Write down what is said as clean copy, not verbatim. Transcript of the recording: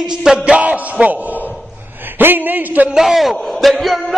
The gospel. He needs to know that you're